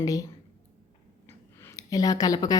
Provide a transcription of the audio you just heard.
ఇలా కలపగా.